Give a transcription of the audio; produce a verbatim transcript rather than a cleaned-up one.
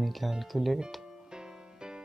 Me calculate.